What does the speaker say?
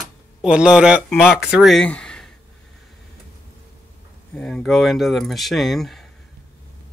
We'll load up Mach 3 and go into the machine.